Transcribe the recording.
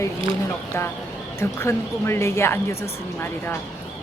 이유는 없다. 더 큰 꿈을 내게 안겨줬으니 말이다.